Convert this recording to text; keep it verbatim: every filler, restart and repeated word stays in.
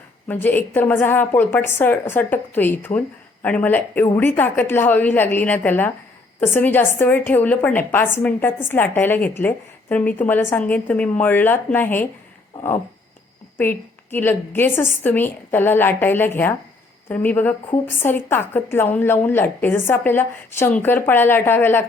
म्हणजे एकतर माझा हा पोळपाट स सटकतो इथून आणि मला एवढी ताकद लावावी लागली ना त्याला. तसं मी जास्त वेळ ठेवलं पण नाही, पाच मिनटातच लाटायला घेतले. तर मी तुम्हाला सांगेन, तुम्ही मळलात नाही पीठ की लगेचच तुम्ही त्याला लाटायला घ्या. तर मी बघा खूप सारी ताकद लावून लावून लाटते, जसं आपल्याला शंकरपाळ्या लाटाव्या लागतात.